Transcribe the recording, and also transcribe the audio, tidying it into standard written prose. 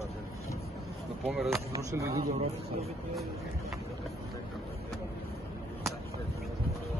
Da pomera da su završili Ligu Evrope sad.